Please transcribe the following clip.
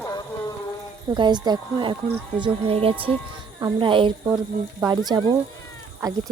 তো গাইস দেখো, এখন পুজো হয়ে গেছে, আমরা এরপর বাড়ি যাব। আগে।